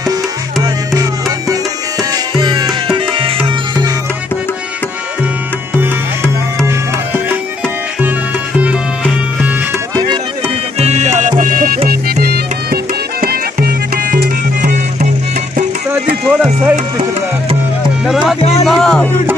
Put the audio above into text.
जी थोड़ा साइड दिख रहा है। नाराजगी माफ।